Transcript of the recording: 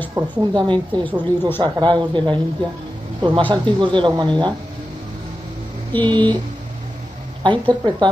Profundamente esos libros sagrados de la India, los más antiguos de la humanidad, y ha interpretado.